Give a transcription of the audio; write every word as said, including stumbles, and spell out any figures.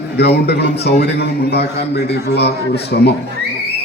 ഗ്രൗണ്ടുകളും സൗകര്യങ്ങളും ഉണ്ടാക്കാൻ വേണ്ടിയിട്ടുള്ള ഒരു ശ്രമം.